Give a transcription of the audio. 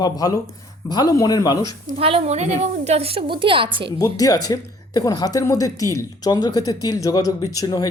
ভালো ভালো মনের মানুষ, ভালো মনের এবং যথেষ্ট বুদ্ধি আছে। বুদ্ধি আছে। দেখুন, হাতের মধ্যে তিল, চন্দ্রক্ষেত্রে তিল, যোগাযোগ বিচ্ছিন্ন হয়ে।